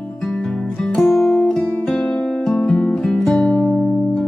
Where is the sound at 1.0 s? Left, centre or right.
Centre.